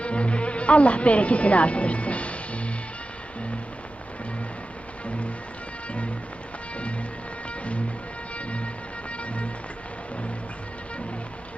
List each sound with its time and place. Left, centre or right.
0.0 s music: left
5.0 s music: left
8.4 s music: left